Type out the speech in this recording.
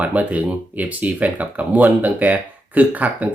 ดมาถึง FC แฟนคลับกับม่วนตั้งแต่คึกคักตั้ง